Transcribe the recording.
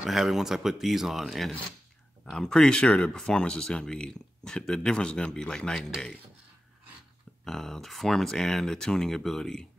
Having once I put these on, and I'm pretty sure the performance is going to be, the difference is going to be like night and day. Performance and the tuning ability.